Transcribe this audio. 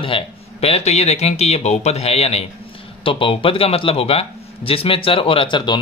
है। पहले तो ये देखें कि ये बहुपद है या नहीं। तो बहुपद का मतलब होगा जिसमें चर और अचर दोनों।